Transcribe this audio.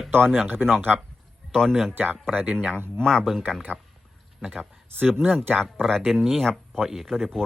ต่อเนื่องครับพี่น้องครับ ต่อเนื่องจากประเด็นหยังมาเบิ่งกันครับ นะครับ สืบเนื่องจากประเด็นนี้ครับพ่อเอกเราได้โพสต์